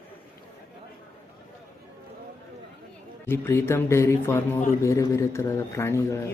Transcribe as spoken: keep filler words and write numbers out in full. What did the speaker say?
ಇಲ್ಲಿ Preetham dairy farm ಅವರು ಬೇರೆ ಬೇರೆ ತರಹದ ಪ್ರಾಣಿಗಳ.